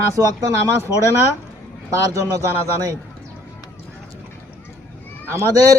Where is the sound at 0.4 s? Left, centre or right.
Right.